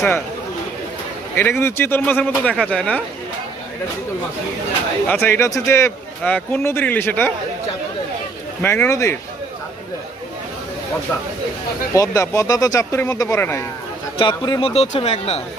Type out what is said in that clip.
আচ্ছা, এটা কিন্তু চিতল মাছের মতো দেখা যায় না? আচ্ছা, এটা হচ্ছে যে কোন নদীর ইলিশ এটা? মেঘনা নদীর? পদ্মা। পদ্মা তো চাঁদপুরের মধ্যে পড়ে নাই, চাঁদপুরের মধ্যে হচ্ছে মেঘনা।